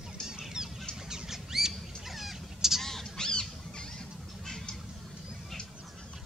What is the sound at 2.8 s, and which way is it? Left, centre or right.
Crow, centre.